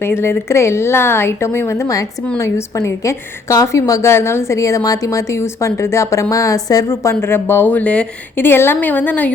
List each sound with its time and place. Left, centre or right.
0.0 s a woman's voice: left
6.8 s a woman's voice: left